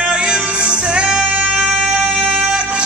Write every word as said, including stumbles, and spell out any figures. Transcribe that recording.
You said.